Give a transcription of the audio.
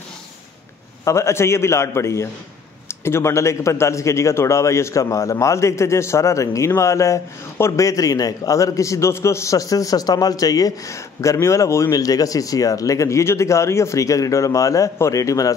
अब अच्छा, ये भी लाट पड़ी है, जो बंडल एक 45 kg का तोड़ा हुआ है, ये इसका माल है। माल देखते जाए, सारा रंगीन माल है और बेहतरीन है। अगर किसी दोस्त को सस्ते से सस्ता माल चाहिए गर्मी वाला, वो भी मिल जाएगा CCR। लेकिन ये जो दिखा रही है अफ्रीका ग्रेड वाला माल है और रेट भी।